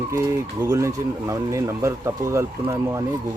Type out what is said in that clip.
Google నుంచి నేను number తప్పుగా కలుపుకున్నామో అని గూగుల్.